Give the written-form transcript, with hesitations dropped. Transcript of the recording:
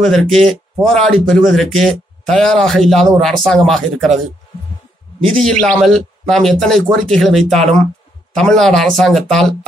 போராடி பெறுவதற்கு தயாராக இல்லாத ஒரு அரசாங்கமாக இருக்கிறது. நிதி இல்லாமல் நாம் எத்தனை கோரிக்கைகளை வைத்தாலும் தமிழ்நாடு அரசாங்கத்தால்.